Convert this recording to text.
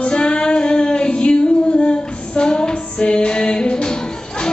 Out of you like a faucet.